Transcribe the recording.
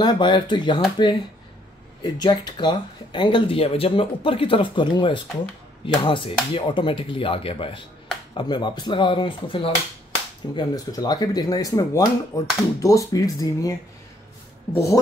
है बाहर तो यहाँ पे इजेक्ट का एंगल दिया हुआ है। जब मैं ऊपर की तरफ करूँगा इसको, यहाँ से ये ऑटोमेटिकली आ गया बाहर। अब मैं वापस लगा रहा हूँ इसको फ़िलहाल, क्योंकि हमने इसको चला के भी देखना है। इसमें 1 और 2 दो स्पीड्स दी हुई हैं। बहुत।